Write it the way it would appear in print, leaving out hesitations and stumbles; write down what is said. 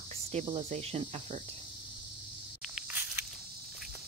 Stabilization effort.